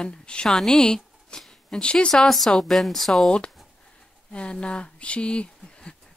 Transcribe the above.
Shawnee, and she's also been sold, and she